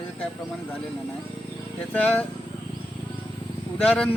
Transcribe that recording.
त्याप्रमाणे झालेला नाही. त्याचा उदाहरण.